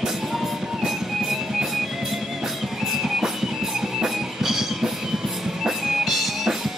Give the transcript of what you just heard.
(no speech)